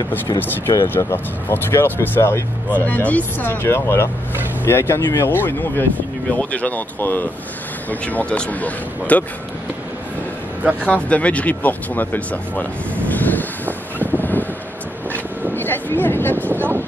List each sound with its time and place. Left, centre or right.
0.4 s speech: left
2.8 s speech: centre
10.6 s speech: centre
10.9 s music: centre
15.5 s speech: left